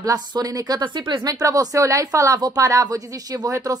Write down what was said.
Canta simplesmente para você olhar e falar: vou parar, vou desistir, vou retroceder.